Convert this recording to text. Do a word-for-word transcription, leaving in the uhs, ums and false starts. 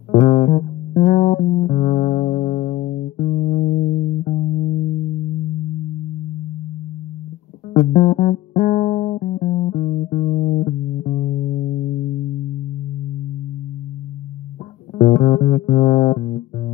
(no speech)